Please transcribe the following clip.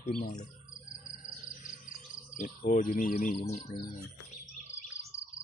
ขึ้นมาเลย โอ้ อยู่นี่ อยู่นี่ อยู่นี่ อยู่นี่.